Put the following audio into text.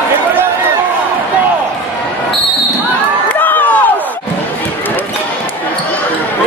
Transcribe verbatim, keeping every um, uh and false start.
No!